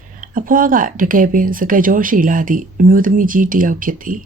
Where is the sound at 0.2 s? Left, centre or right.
Right.